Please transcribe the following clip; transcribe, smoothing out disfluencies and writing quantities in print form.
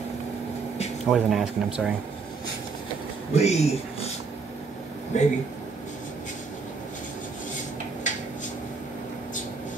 I wasn't asking, I'm sorry. Lee. Maybe.